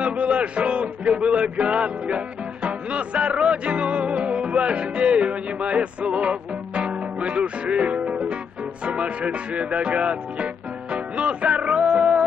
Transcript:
Было жутко, было гадко, но за родину вождей, внимая слову, мы душили сумасшедшие догадки. Но за